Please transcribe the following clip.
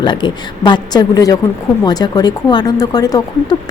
লাগে। বাচ্চাগুলো যখন খুব মজা করে, খুব আনন্দ করে, তখন তো।